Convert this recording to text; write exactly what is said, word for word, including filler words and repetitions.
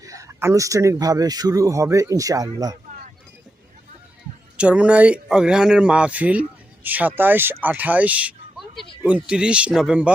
আনুষ্ঠানিকভাবে শুরু হবে ইনশাআল্লাহ। চরমোনাই অগ্রহায়ণের মাহফিল সাতাইশ, আঠাইশ, উনত্রিশ নভেম্বর।